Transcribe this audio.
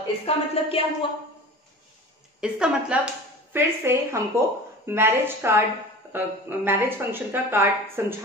इसका मतलब क्या हुआ? इसका मतलब फिर से हमको मैरिज फंक्शन का कार्ड समझा।